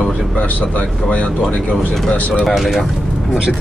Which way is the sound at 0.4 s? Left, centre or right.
Left.